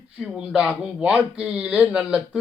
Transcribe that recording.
உண்டாகும். வாழ்க்கையிலே நல்ல.